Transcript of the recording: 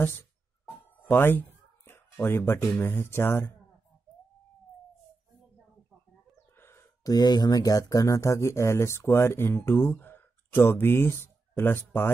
पाई और ये बटे में है 4। तो यही हमें ज्ञात करना था कि L square into 24 plus pi.